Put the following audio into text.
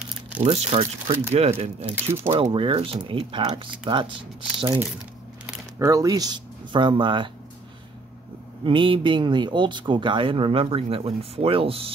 List card's pretty good, and 2 foil rares and 8 packs, that's insane. Or at least from me being the old school guy and remembering that when foils